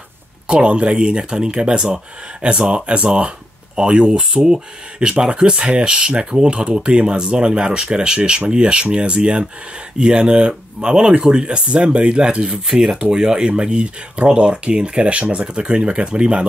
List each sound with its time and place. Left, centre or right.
0.5 s speech: right
12.6 s speech: centre; by 16.4 s right